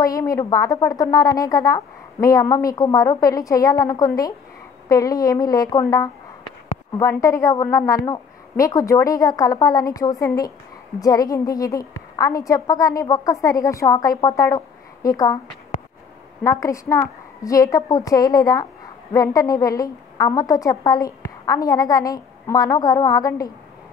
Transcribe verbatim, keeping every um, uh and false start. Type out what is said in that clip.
మీరు బాధపడుతున్నారనే కదా మీ అమ్మ మీకు మరో పెళ్లి చేయాలనుకుంది. పెళ్ళి ఏమీ లేకుండా ఒంటరిగా ఉన్న నన్ను మీకు జోడీగా కలపాలని చూసింది. జరిగింది ఇది అని చెప్పగానే ఒక్కసారిగా షాక్ అయిపోతాడు. ఇక నా కృష్ణ ఏ తప్పు చేయలేదా, వెంటనే వెళ్ళి అమ్మతో చెప్పాలి అని అనగానే మనోగారు ఆగండి.